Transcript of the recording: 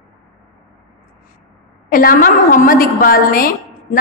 अल्लामा मोहम्मद इकबाल ने।